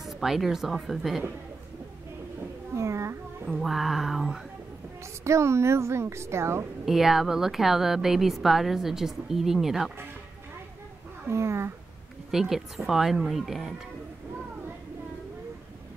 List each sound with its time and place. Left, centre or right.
0.0 s a woman's voice: centre
2.7 s a woman's voice: right
3.4 s a woman's voice: centre
5.2 s a woman's voice: right
6.9 s a woman's voice: centre
11.2 s a woman's voice: right
12.3 s a woman's voice: centre